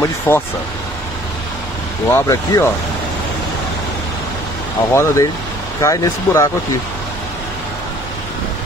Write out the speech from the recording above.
De fossa. Eu abro aqui, ó. A roda dele cai nesse buraco aqui.